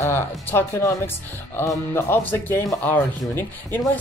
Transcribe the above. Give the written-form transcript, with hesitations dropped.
Tokenomics of the game are unique.